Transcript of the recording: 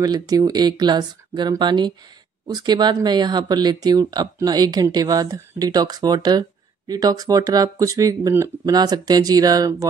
मैं लेती हूँ एक गिलास गर्म पानी। उसके बाद मैं यहाँ पर लेती हूँ अपना 1 घंटे बाद detox water. Detox water आप कुछ भी बना सकते हैं, जीरा।